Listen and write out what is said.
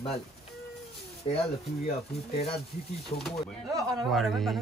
တဲဒၣ်လၢဖုဂ့ၤ ဖုတဲဒၣ်ထံထံဆိကမိၣ် ဝါတဂ့ၤ.